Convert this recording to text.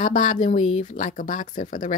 I bobbed and weaved like a boxer for the rest.